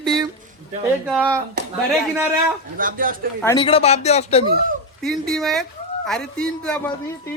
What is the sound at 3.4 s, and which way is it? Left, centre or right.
Speech, centre.